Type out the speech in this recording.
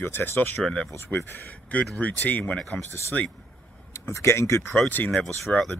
Your testosterone levels, with good routine when it comes to sleep, with getting good protein levels throughout the